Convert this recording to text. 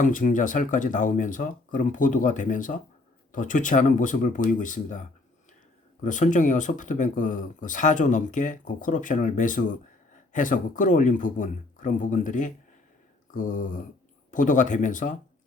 증자설까지 나오면서 그런 보도가 되면서 더 좋지 않은 모습을 보이고 있습니다. 그리고 손정의가 소프트뱅크 4조 넘게 콜옵션을 매수해서 끌어올린 부분, 그런 부분들이 보도가 되면서.